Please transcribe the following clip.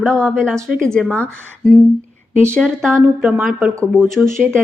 ગામડાઓ આવેલા છે કે જેમાં નિક્ષરતાનું પ્રમાણ પણ ખૂબ ઓછું છે. ત્યારે.